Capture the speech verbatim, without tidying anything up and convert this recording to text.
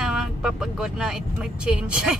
Magpapagod na it mag-change.